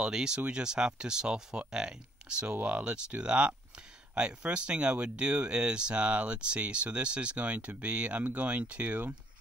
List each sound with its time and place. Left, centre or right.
0.0 s speech: centre